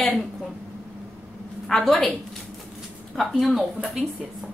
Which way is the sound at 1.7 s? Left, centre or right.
Centre.